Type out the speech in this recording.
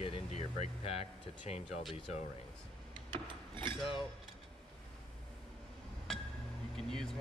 Get into your brake pack to change all these O-rings. So you can use